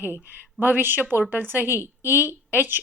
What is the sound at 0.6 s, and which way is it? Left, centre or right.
Speech, right.